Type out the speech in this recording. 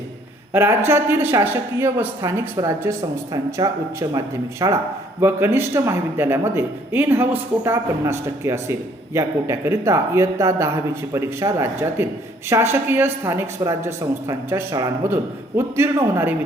राज्यातील शासकीय व स्थानिक स्वराज्य संस्थांच्या उच्च माध्यमिक शाळा व कनिष्ठ महाविद्यालयामध्ये in house quota 50% असेल. या कोट्याकरिता इयत्ता 10वीची परीक्षा राज्यातील शासकीय स्थानिक स्वराज्य संस्थांच्या शाळांमधून उत्तीर्ण होणारे.